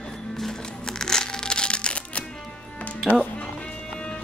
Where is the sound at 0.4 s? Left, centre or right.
Centre; by 2.2 s left.